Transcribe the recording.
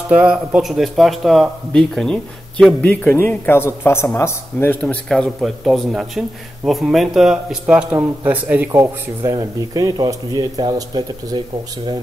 Почва да изпраща бикани. Тия бикани казват, това съм аз, мрежата ми се казва по този начин. В момента изпращам през еди колко си време бикани, т.е. вие трябва да спрете през еди колко си време.